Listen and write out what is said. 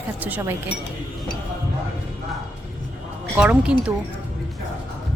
খাচ্ছ সবাইকে। গরম কিন্তু।